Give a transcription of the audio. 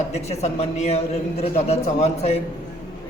अध्यक्ष सन्माननीय रवींद्र दादा चव्हाण साहेब.